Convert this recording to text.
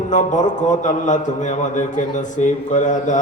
বরকত আল্লাহ তুমি আমাদেরকে নসিব করে দাও।